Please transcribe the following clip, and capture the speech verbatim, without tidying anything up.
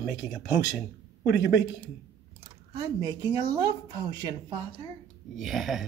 Making a potion. What are you making? I'm making a love potion, Father. Yes.